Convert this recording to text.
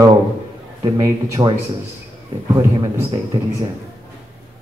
That made the choices that put him in the state that he's in.